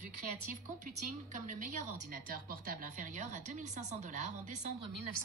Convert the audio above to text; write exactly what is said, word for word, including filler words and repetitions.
Creative Computing comme le meilleur ordinateur portable inférieur à deux mille cinq cents dollars en décembre mille neuf cent.